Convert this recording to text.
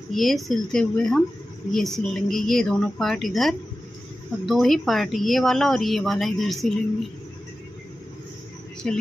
ये सिलते हुए हम ये सिल लेंगे, ये दोनों पार्ट इधर और दो ही पार्ट, ये वाला और ये वाला इधर सिलेंगे। चलिए।